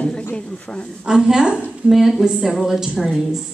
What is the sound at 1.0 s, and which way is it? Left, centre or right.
A woman's voice, centre.